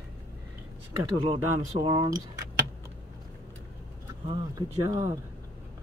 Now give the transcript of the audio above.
She's got those little dinosaur arms. Oh, good job.